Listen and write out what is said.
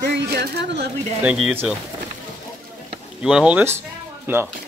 There you go. Have a lovely day. Thank you, you too. You want to hold this? No.